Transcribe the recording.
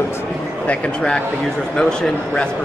That can track the user's motion, respiration,